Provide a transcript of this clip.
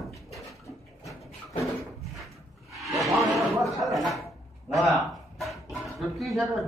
我呀，这底下这。